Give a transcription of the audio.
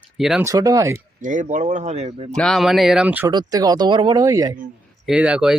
এরম ছোট হয়? এই বড় বড় হবে। না মানে এরম ছোটোর থেকে অত বড় বড় হয়ে যায়। এই দেখো, এই।